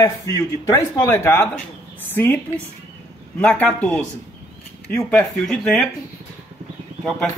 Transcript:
Perfil de 3 polegadas, simples, na 14. E o perfil de dentro, que é o perfil.